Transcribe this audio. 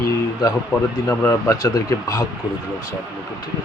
দেখো পরের দিন আমরা বাচ্চাদেরকে ভাগ করে দিলাম সব লোকে, ঠিক আছে।